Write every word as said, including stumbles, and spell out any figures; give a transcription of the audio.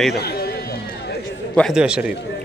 أيضا واحد وعشرين.